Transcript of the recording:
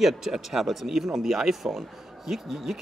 Tablets and even on the iPhone, you